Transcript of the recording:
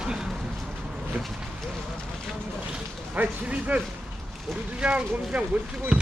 아니 집에서 고추장, 곰장 못 치고.